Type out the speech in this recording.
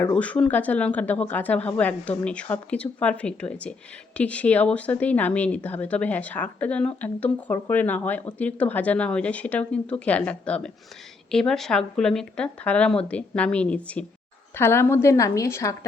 রসুন কাঁচা লঙ্কার দেখো কাঁচা ভাবও একদম নেই, সব কিছু পারফেক্ট হয়েছে। ঠিক সেই অবস্থাতেই নামিয়ে নিতে হবে। তবে হ্যাঁ, শাকটা যেন একদম খড়খড়ে না হয়, অতিরিক্ত ভাজা না হয়ে যায়, সেটাও কিন্তু খেয়াল রাখতে হবে। এবার শাকগুলো আমি একটা থালার মধ্যে নামিয়ে নিচ্ছি। থালার মধ্যে নামিয়ে শাকটা।